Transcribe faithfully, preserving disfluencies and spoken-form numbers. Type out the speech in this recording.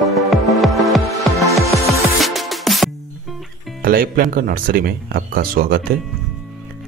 Live plant का nursery में आपका स्वागत है।